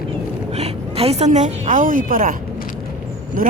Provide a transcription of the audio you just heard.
다 있었네. 아우 이뻐라.